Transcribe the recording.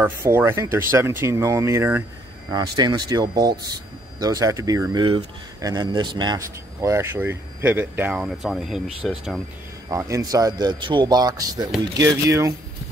Are four, I think they're 17 millimeter stainless steel bolts. Those have to be removed, and then this mast will actually pivot down. It's on a hinge system. Inside the toolbox that we give you,